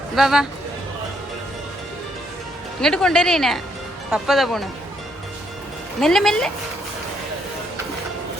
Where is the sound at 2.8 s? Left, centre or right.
Centre.